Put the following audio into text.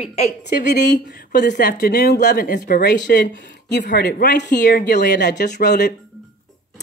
Creativity for this afternoon. Love and inspiration. You've heard it right here. Yolanda, I just wrote it.